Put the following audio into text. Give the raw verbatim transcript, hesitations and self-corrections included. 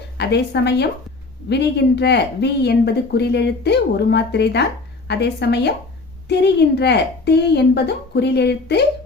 அதே சமயம் விரிகின்ற வி என்பது குறிலெழுத்து, ஒரு மாத்திரை தான். அதே சமயம் தெரிகின்ற தே என்பதும் குறிலெழுத்து.